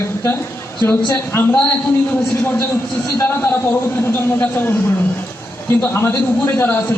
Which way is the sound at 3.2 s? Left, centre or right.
Left.